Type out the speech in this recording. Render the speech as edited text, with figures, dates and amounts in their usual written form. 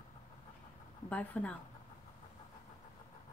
Bye for now.